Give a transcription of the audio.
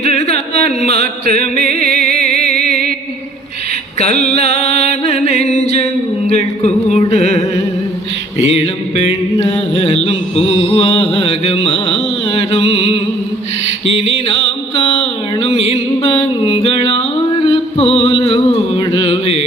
இன்றுதான் மாற்றமே. கல்லான நெஞ்சங்கள் கூட இளம் பெண்ணாலும் பூவாக மாறும். இனி நாம் காணும் இன்பங்கள் ஆறு போல ஓடவே.